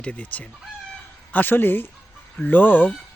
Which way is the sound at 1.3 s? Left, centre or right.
Left.